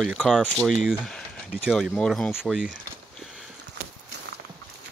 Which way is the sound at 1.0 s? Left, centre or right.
Centre.